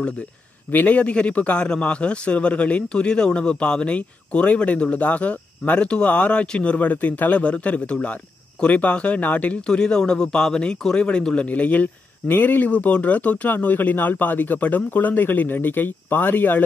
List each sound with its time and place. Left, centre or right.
0.7 s a man's voice: left